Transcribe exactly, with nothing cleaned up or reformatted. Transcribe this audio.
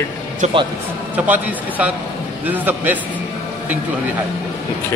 Chapatis. Chapatis ke saath, this is the best thing to have had. Okay.